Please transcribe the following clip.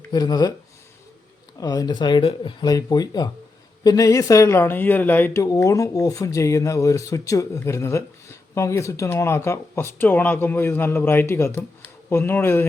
വരുന്നത്. അതിന്റെ സൈഡ് ഇളകിപ്പോയി. പിന്നെ ഈ സൈഡിലാണ് ഈ ഒരു ലൈറ്റ് ഓണും ഓഫും ചെയ്യുന്ന ഒരു സ്വിച്ച് വരുന്നത്. അപ്പോൾ നമുക്ക് ഈ സ്വിച്ച് ഒന്ന് ഓണാക്കാം. ഫസ്റ്റ് ഓണാക്കുമ്പോൾ ഇത് നല്ല ബ്രൈറ്റ് കത്തും. ഒന്നുകൂടെ ഇത്.